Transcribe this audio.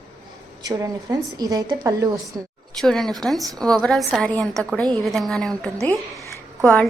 చూడండి ఫ్రెండ్స్, ఇదైతే పళ్ళు వస్తుంది. చూడండి ఫ్రెండ్స్, ఓవరాల్ శారీ అంతా కూడా ఈ విధంగానే ఉంటుంది. క్వాలిటీ.